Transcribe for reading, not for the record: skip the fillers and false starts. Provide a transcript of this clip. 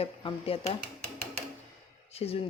आमटी आता शिजून.